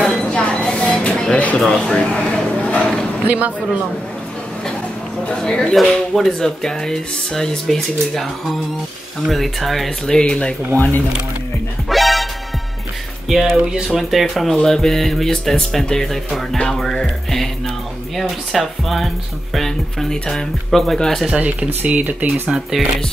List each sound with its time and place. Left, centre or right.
0.0 s a sound: centre
1.3 s a sound: left
1.6 s speech: centre
2.6 s a sound: left
3.3 s speech: right
5.4 s speech: centre
10.2 s speech: centre
11.9 s music: centre
13.3 s speech: centre
16.1 s speech: centre
18.5 s speech: centre
21.4 s speech: right
22.5 s speech: centre